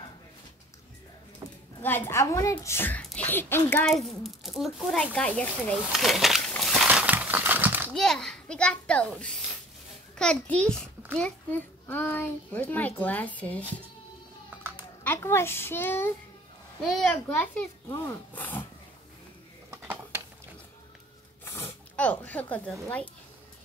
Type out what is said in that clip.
Guys, I want to try. And guys, look what I got yesterday too. Yeah, we got those. Cause this is mine. Where's my glasses? I got my shoes. Maybe your glasses gone. Oh, look at the light.